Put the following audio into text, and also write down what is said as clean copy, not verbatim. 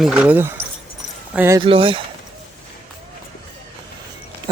નીકળ્યો જો અહીંયા એટલો હોય.